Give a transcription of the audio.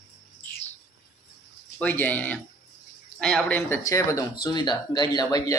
હોય જાય અહીંયા. અહીંયા આપણે એમ તો છે બધું સુવિધા, ગાડલા બાડલા.